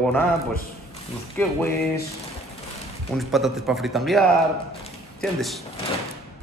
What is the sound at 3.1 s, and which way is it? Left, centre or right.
A man's voice, centre.